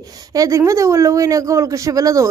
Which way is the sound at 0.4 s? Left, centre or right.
Right.